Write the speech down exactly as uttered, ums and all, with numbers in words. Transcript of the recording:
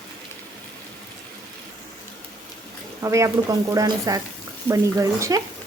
હવે આપણું કંકોડાનું શાક બની ગયું છે.